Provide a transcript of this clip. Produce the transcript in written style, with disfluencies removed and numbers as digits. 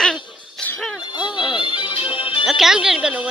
Shut up. Okay, I'm just gonna.